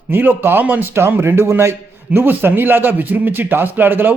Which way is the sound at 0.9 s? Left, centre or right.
Right.